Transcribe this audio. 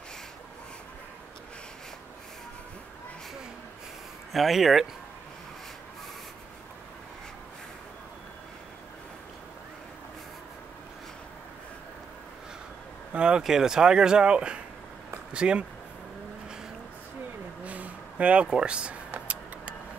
I hear it. Okay, the tiger's out. You see him? I don't see anything. Yeah, of course.